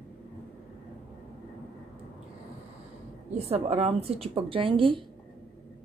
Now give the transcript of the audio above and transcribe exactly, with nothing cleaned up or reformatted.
ये सब आराम से चिपक जाएंगे।